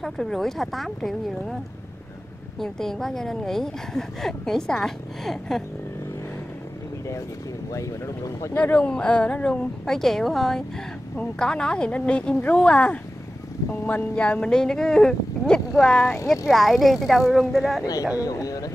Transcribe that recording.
6,5 triệu hay 8 triệu gì nữa. Nhiều tiền quá cho nên nghỉ xài. Cái video nhiều khi mình quay mà nó rung rung khó chịu. Nó rung, nó rung phải chịu thôi. Có nó thì nó đi im ru à. Còn mình giờ mình đi nó cứ nhích qua nhích lại, đi tới đâu rung tới đó, đi tới đâu rung.